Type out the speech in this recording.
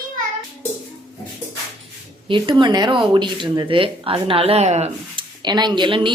8 மணி நேரம் ஓடிக்கிட்டு இருந்தது. அதனால ஏன்னா இங்கெல்லாம்.